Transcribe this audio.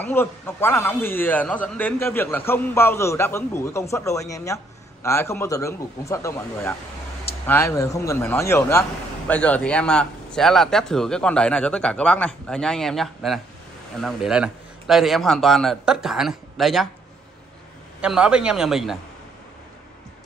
Luôn, nó quá là nóng thì nó dẫn đến cái việc là không bao giờ đáp ứng đủ cái công suất đâu anh em nhé. Đấy, không bao giờ đáp ứng đủ công suất đâu mọi người ạ. Đấy, không cần phải nói nhiều nữa. Bây giờ thì em sẽ là test thử cái con đẩy này cho tất cả các bác này. Đây nhá anh em nhá. Đây này, em đang để đây này. Đây thì em hoàn toàn là tất cả này. Đây nhá. Em nói với anh em nhà mình này.